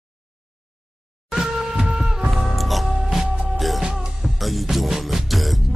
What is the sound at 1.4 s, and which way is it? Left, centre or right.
Music, centre.